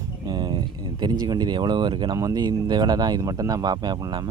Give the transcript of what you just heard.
தெரிஞ்சிக்க வேண்டியது எவ்வளவோ இருக்குது. நம்ம வந்து இந்த வேலை தான், இது மட்டும்தான் பார்ப்பேன் அப்படின்னு இல்லாமல்.